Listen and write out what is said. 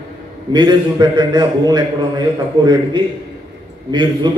మీరే చూపెట్టండి ఆ భూములు ఎక్కడ ఉన్నాయో తక్కువ రేటుకి మీరు.